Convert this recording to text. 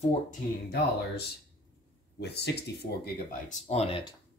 $14 with 64 gigabytes on it.